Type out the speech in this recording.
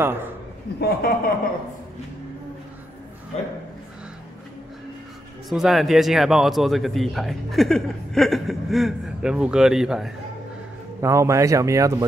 苏珊很贴心，还帮我做这个地牌，仁甫哥的立牌。然后我们还想明天要怎么。